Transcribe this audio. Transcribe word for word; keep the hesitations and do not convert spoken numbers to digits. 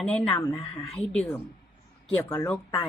แนะนำนะคะให้ดื่มเกี่ยวกับโรคไต